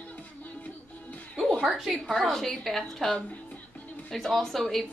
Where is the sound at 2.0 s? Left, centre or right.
Centre.